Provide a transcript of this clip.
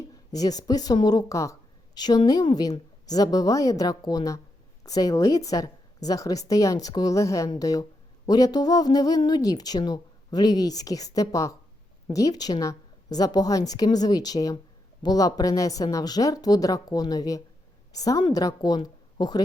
Зі списом у руках, що ним він забиває дракона. Цей лицар, за християнською легендою, урятував невинну дівчину в лівійських степах. Дівчина, за поганським звичаєм, була принесена в жертву драконові. Сам дракон у